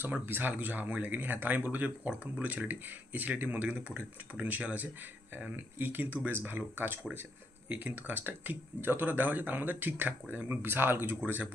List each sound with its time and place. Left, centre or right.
0.0 s speech: right